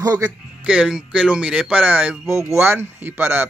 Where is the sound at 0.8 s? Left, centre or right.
Centre.